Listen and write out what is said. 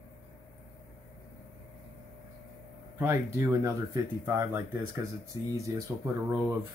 Probably do another 55 like this because it's the easiest. We'll put a row of